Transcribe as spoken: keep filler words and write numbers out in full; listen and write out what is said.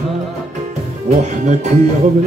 روحنا كوي.